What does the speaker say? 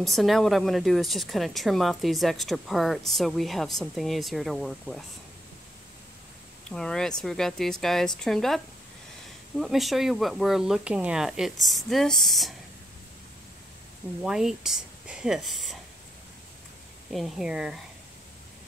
So now what I'm going to do is just kind of trim off these extra parts so we have something easier to work with. Alright, so we've got these guys trimmed up. Let me show you what we're looking at. It's this white pith in here.